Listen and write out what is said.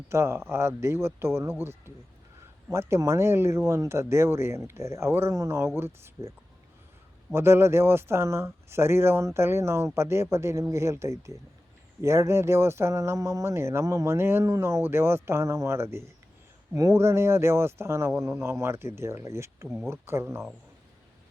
ಆ ದೈವತ್ವವನ್ನು ಗುರುತಿಸಬೇಕು. ಮತ್ತು ಮನೆಯಲ್ಲಿರುವಂಥ ದೇವರು ಏನಿದ್ದಾರೆ ಅವರನ್ನು ನಾವು ಗುರುತಿಸಬೇಕು. ಮೊದಲ ದೇವಸ್ಥಾನ ಶರೀರವಂತಲೇ ನಾವು ಪದೇ ಪದೇ ನಿಮಗೆ ಹೇಳ್ತಾ ಇದ್ದೇನೆ. ಎರಡನೇ ದೇವಸ್ಥಾನ ನಮ್ಮ ಮನೆ. ನಮ್ಮ ಮನೆಯನ್ನು ನಾವು ದೇವಸ್ಥಾನ ಮಾಡದೆ ಮೂರನೆಯ ದೇವಸ್ಥಾನವನ್ನು ನಾವು ಮಾಡ್ತಿದ್ದೇವಲ್ಲ, ಎಷ್ಟು ಮೂರ್ಖರು ನಾವು.